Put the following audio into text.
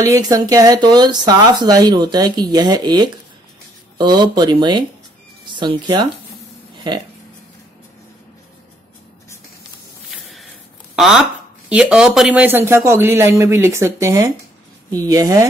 एक संख्या है, तो साफ जाहिर होता है कि यह एक अपरिमेय संख्या है। आप ये अपरिमेय संख्या को अगली लाइन में भी लिख सकते हैं, यह।